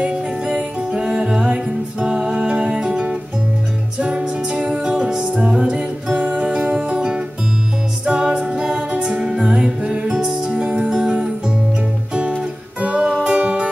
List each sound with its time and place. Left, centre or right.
0.0 s music: right